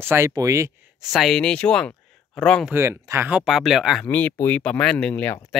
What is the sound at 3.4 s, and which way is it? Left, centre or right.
Speech, centre.